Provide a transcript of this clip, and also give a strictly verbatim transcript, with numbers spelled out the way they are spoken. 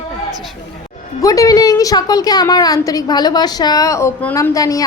Good evening সকলকে, আমার আন্তরিক ভালোবাসা ও প্রণাম জানিয়ে।